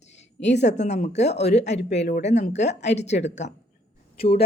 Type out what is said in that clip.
ഈ സത്ത് നമുക്ക് ഒരു അരിപ്പയിലൂടെ നമുക്ക് അരിച്ചെടുക്കാം.